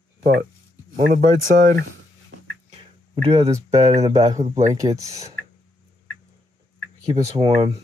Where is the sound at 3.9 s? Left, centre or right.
Right.